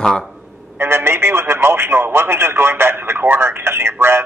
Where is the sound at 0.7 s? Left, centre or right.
Right.